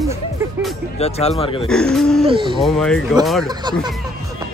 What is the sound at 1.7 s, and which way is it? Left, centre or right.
Speech, centre.